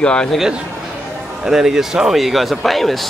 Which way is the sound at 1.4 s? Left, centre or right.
Centre.